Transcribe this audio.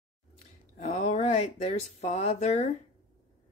All right, there's Father.